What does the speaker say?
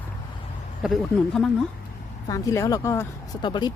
เราไปอุดหนุนเขามั่งเนาะ ฟาร์มที่แล้วเราก็สตรอเบอรี่